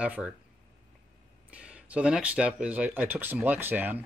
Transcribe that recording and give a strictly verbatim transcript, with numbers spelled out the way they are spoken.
Effort. So the next step is I, I took some Lexan.